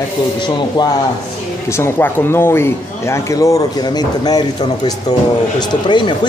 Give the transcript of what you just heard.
Ecco, che sono qua con noi e anche loro chiaramente meritano questo premio.